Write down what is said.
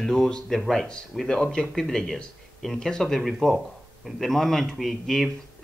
Lose the rights. With the object privileges, in case of a revoke, the moment we give